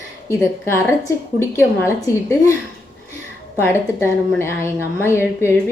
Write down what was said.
இதை கரைச்சி குடிக்க மலைச்சிக்கிட்டு படுத்துட்டேன். ரொம்ப எங்கள் அம்மா எழுப்பி எழுப்பி.